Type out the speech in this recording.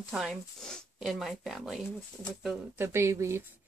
Time in my family with the bay leaf.